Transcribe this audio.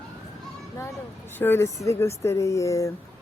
Nerede? Şöyle size göstereyim.